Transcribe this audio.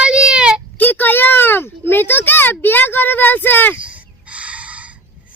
কি কয়ম, মিতুকে বিয়া করে ফেলছে।